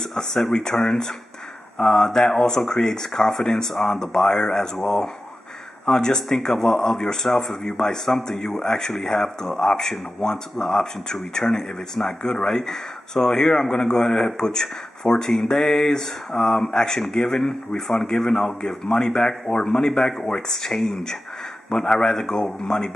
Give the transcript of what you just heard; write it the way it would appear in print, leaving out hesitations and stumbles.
Accept returns. That also creates confidence on the buyer as well. Just think of yourself. If you buy something, you actually have the option, want the option to return it if it's not good, right? So here I'm going to go ahead and put 14 days, action given, refund given. I'll give money back or money back or exchange, but I rather go money